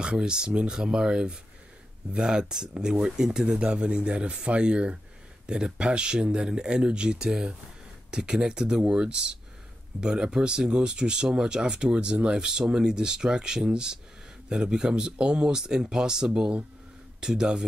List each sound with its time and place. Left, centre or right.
0.0 s speech: right
3.5 s speech: right